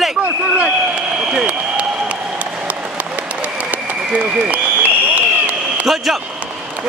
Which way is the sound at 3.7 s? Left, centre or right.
Right.